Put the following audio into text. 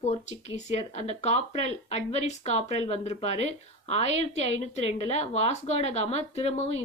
போர்ச்சுகீசியர். அந்த corporal, அட்வரிஸ் corporal வந்திருப்பாரு. 1502 வாஸ்கோடகாமா திரும்பவும்.